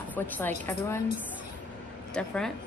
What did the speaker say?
Which, like, everyone's different.